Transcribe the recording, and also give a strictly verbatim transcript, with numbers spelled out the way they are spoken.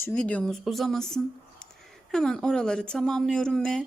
Videomuz uzamasın. Hemen oraları tamamlıyorum ve